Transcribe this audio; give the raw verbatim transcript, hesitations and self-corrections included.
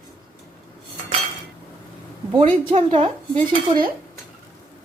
বড়ির ঝালটা বেশি করে।